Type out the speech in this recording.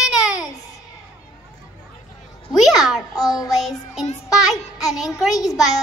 Winners. We are always inspired and encouraged by